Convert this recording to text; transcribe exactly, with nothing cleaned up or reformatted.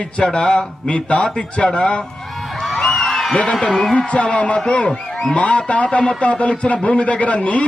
ఇచ్చాడా? మీ తాత ఇచ్చాడా? లేదంటే నువ్వు ఇచ్చావా మాకు? మా తాత ముత్తాతలు ఇచ్చిన భూమి దగ్గర నీ.